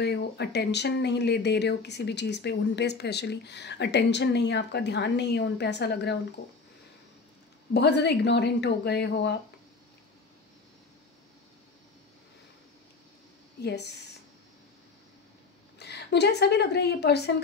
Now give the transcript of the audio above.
गए हो, अटेंशन नहीं ले दे रहे हो किसी भी चीज़ पे, उन पे स्पेशली अटेंशन नहीं है, आपका ध्यान नहीं है उन पे, ऐसा लग रहा है उनको। बहुत ज़्यादा इग्नोरेंट हो गए हो आप। यस, मुझे ऐसा भी लग रहा है ये पर्सन।